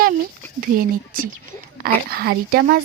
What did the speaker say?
আমি ধুয়ে নিচ্ছি। আর হাঁড়িটা।